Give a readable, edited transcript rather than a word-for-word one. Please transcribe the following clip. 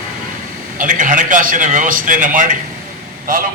ಅದಕ್ಕೆ ಹಣಕಾಸಿನ ವ್ಯವಸ್ಥೆಯನ್ನು ಮಾಡಿ ತಾಲೂಕು.